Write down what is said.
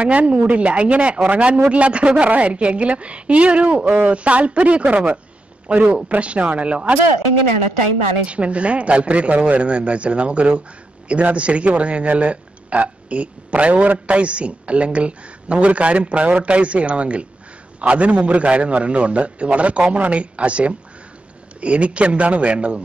ഉറങ്ങാൻ മൂടില്ല, ഇങ്ങനെ ഉറങ്ങാൻ മൂടില്ലാത്തൊരു കുറവായിരിക്കും. എങ്കിലും ഈ ഒരു താല്പര്യക്കുറവ് ഒരു പ്രശ്നമാണല്ലോ. അത് എങ്ങനെയാണ് ടൈം മാനേജ്മെന്റിനെ? താല്പര്യക്കുറവ് വരുന്നത് എന്താ വെച്ചാൽ, നമുക്കൊരു ഇതിനകത്ത് ശരിക്കും പറഞ്ഞു കഴിഞ്ഞാൽ ഈ പ്രയോറിറ്റൈസിങ്, അല്ലെങ്കിൽ നമുക്കൊരു കാര്യം പ്രയോറിറ്റൈസ് ചെയ്യണമെങ്കിൽ അതിനു മുമ്പൊരു കാര്യം എന്ന് പറയുന്നതുകൊണ്ട് ഇത് വളരെ കോമൺ ആണ് ഈ ആശയം, എനിക്ക് എന്താണ് വേണ്ടതെന്ന്.